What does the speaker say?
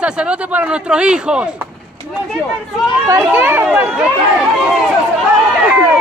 Sacerdote para nuestros hijos. ¿Por qué? ¿Por qué?